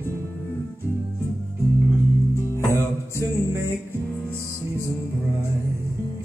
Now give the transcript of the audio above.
Help to make the season bright.